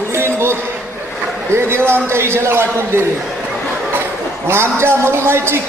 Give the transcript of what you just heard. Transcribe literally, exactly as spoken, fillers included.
उघडीन भूत हे देव आमच्या ईशाला वाटून दिले. मग आमच्या मरुमाईची.